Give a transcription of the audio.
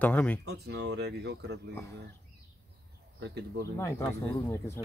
Tam hrmí. Ocino hovorí, jak ich okradli, že keď boli Na Nitranskom Rudne, keď sme.